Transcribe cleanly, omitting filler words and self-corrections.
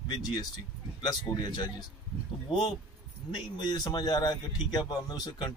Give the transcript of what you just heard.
With GST plus courier charges. तो वो नहीं मुझे समझ आ रहा है कि ठीक है, अब हमें उसे।